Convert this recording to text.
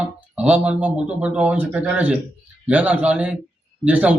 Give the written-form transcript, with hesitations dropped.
હવામાનમાં મોટો પલટો આવવાની શક્યતા રહેશે, જેના કારણે દેશના.